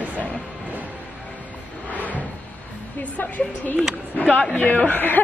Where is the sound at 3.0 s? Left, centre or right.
Left.